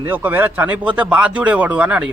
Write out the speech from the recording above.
ఒకవేళ చనిపోతే బాధ్యుడు ఎవడు అని అడిగి.